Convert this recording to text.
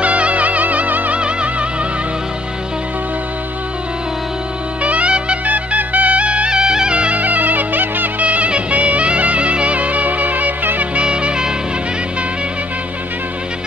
(no speech)